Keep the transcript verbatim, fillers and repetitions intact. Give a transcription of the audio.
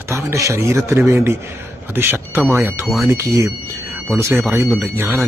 കർത്താവിന്റെ ശരീരത്തിന് വേണ്ടി അതിശക്തമായി അധ്വാനിക്കുകയും പൗലോസ് പറയുന്നുണ്ട്, ഞാൻ.